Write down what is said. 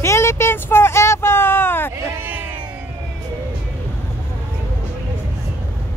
Philippines forever!